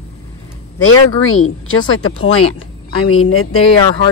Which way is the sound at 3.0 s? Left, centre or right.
Left.